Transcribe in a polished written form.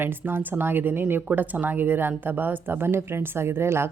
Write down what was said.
Friends, ನಾನು ಚೆನ್ನಾಗಿದ್ದೀನಿ, ನೀವು ಕೂಡ ಚೆನ್ನಾಗಿದ್ದೀರಾ ಅಂತ ಭಾವಿಸ್ತಾ ಬನ್ನಿ ಫ್ರೆಂಡ್ಸ್. ಆಗಿದ್ರೆ.